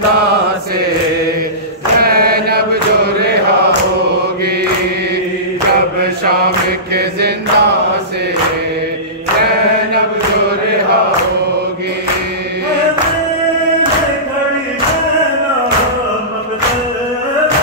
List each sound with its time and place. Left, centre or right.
2.0 s mantra: right
7.0 s mantra: right